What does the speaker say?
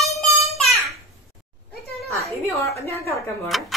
ഇനി ഞാൻ കറക്കാൻ പോണേ.